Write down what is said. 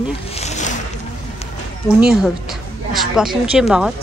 Үнийн хувьд маш боломжийн байгаа.